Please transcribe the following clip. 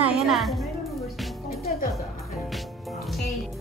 Ayan na. Ito. Okay.